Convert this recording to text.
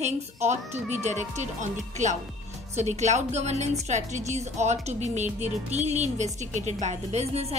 Things ought to be directed on the cloud. So the cloud governance strategies ought to be made the routinely investigated by the business.